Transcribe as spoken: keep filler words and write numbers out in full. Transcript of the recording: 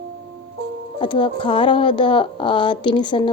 ಅಥವಾ ಖಾರದ ತಿನಿಸನ್ನು.